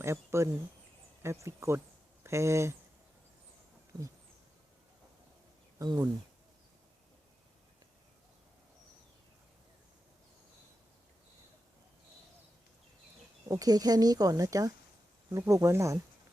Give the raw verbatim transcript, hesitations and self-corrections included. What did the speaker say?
แอปเปิลแอปริคอตแพร องุ่น โอเคแค่นี้ก่อนนะจ๊ะ ลูกๆหลานๆ